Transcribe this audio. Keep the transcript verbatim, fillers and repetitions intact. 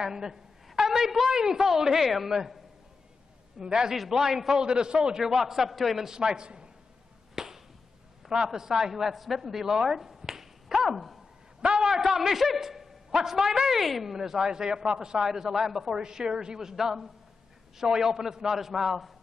And they blindfold him. And as he's blindfolded, a soldier walks up to him and smites him. Prophesy who hath smitten thee, Lord. Come, thou art omniscient. What's my name? And as Isaiah prophesied, as a lamb before his shearers, he was dumb. So he openeth not his mouth.